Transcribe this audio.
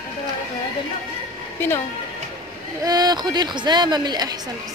هذا لا. فينا؟ خذي الخزامه من الأحسن.